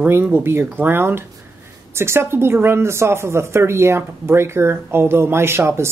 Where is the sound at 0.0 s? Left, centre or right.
Right.